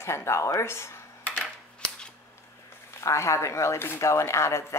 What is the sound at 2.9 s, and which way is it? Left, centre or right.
A woman's voice, left.